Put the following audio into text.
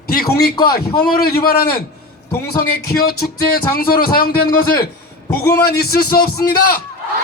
비공익과 혐오를 유발하는 동성애 퀴어 축제의 장소로 사용되는 것을 보고만 있을 수 없습니다.